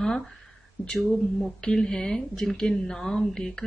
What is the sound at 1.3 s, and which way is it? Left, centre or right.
Speech, centre.